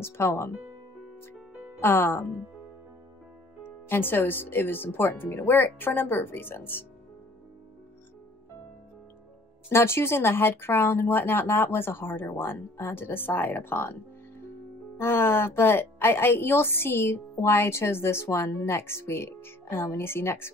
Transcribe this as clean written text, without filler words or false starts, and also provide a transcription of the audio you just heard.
Poem. And so it was important for me to wear it for a number of reasons. Now, choosing the head crown and whatnot, that was a harder one to decide upon. But you'll see why I chose this one next week, when you see next